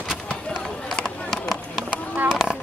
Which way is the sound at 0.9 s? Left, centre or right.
Centre.